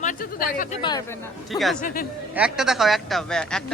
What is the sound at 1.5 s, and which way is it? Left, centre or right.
Speech, centre.